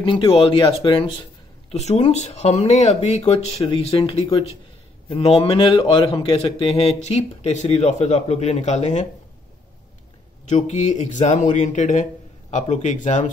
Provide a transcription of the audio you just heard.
Evening to all the aspirants. तो students, हमने अभी कुछ रिसेंटली कुछ नॉमिनल और हम कह सकते हैं cheap test series offers आप लोग के लिए निकाले हैं, जो कि एग्जाम ओरिएंटेड है। आप लोग के एग्जाम्स।